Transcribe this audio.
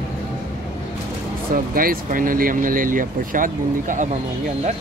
So guys finally हमने ले लिया प्रसाद बूंदी का। अब हम होंगे अंदर।